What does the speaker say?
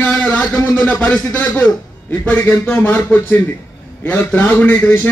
రాకముందున్న పరిస్థితులకు ఇప్పటికి ఎంతో మార్పు వచ్చింది. ఇలా త్రాగునీటి విషయం.